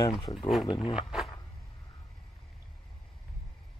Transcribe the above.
For gold in here.